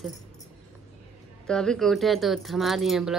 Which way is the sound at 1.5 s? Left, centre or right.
Centre.